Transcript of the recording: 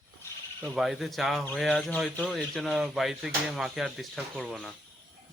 তো বাড়িতে চা হয়ে আছে হয়তো, এর জন্য বাড়িতে গিয়ে মাকে আর ডিস্টার্ব করবো না।